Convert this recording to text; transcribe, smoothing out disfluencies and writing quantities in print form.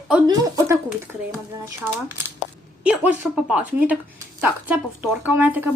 Одну отаку відкриємо для начала. І ось що попалось. Мені так. Так, це повторка. У мене така.